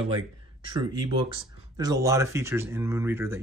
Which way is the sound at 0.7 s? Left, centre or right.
Centre.